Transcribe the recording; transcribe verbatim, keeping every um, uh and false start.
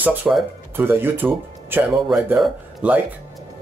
Subscribe to the YouTube channel right there. Like.